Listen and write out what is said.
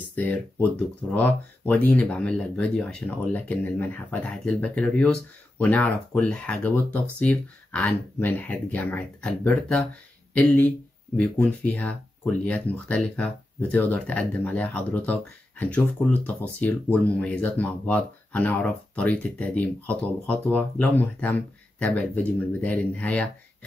الماجستير والدكتوراه. وديني بعمل لك فيديو عشان أقول لك ان المنحة فتحت للبكالوريوس، ونعرف كل حاجة بالتفصيل عن منحة جامعة ألبرتا اللي بيكون فيها كليات مختلفة بتقدر تقدم عليها حضرتك. هنشوف كل التفاصيل والمميزات مع بعض، هنعرف طريقة التقديم خطوة بخطوة. لو مهتم تابع الفيديو من البداية للنهاية.